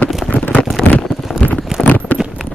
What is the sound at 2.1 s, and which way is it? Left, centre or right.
Keys jangling, left.